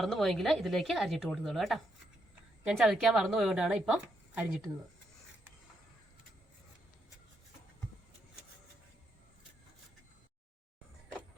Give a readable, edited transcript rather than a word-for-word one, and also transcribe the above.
മറന്നു പോയെങ്കിൽ ഇതിലേക്ക് അരിഞ്ഞിട്ട് കൊടുക്കുന്നുള്ളൂ കേട്ടോ. ഞാൻ ചതയ്ക്കാൻ മറന്നു പോയതുകൊണ്ടാണ് ഇപ്പം അരിഞ്ഞിട്ടുന്നത്.